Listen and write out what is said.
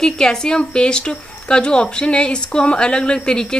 कि कैसे हम पेस्ट का जो ऑप्शन है इसको हम अलग अलग तरीके।